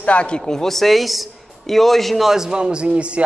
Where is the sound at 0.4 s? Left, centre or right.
Centre.